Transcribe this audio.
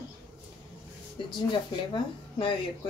The ginger flavor. Now you're going